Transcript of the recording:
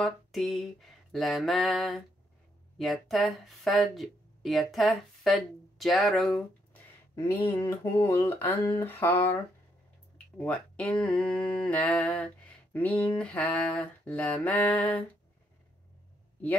لما يتفجر منه الأنهار وإن منها لما.